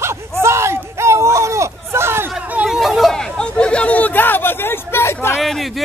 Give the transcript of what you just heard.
Sai! É ouro! Sai! É ouro! É o primeiro lugar, mas respeita! KND.